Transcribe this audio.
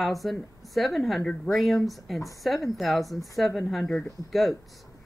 7,700 rams and 7,700 goats.